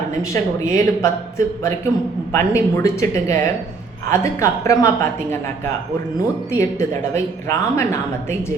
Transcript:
நிமிஷங்க, ஒரு 7:10 வரைக்கும் பண்ணி முடிச்சுட்டுங்க. அதுக்கப்புறமா பார்த்தீங்கன்னாக்கா ஒரு 108 தடவை ராமநாமத்தை.